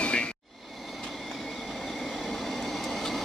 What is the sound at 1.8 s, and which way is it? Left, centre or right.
Train, centre.